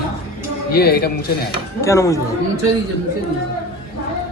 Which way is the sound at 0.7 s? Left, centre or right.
Left.